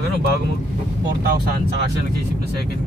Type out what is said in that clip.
Ano, bago mag 4,000, saka siya nagsisip ng second.